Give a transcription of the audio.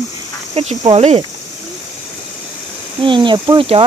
Cái chỉ bỏ đi. Nhiều bữa cho.